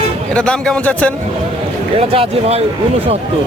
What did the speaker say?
এটা দাম কেমন চাচ্ছেন? এটা চাচ্ছি ভাই 69।